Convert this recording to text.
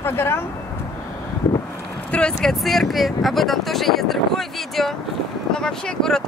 По горам Троицкой церкви, об этом тоже есть другое видео. Но вообще город